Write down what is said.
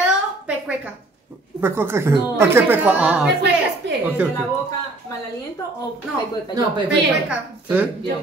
Pecueca. Pecueca. No. ¿Qué pecueca? Ah, Pecueca es pie. Ok. De la boca, mal aliento o No. pecueca. No, pecueca. Pecueca. ¿Sí?